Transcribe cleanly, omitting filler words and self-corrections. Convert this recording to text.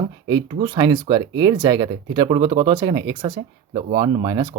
এই two sine square এর জায়গাতে থিটার পরিবর্তে কত আছে এখানে? এক্স আছে। তাহলে ওয়ান মাইনাস।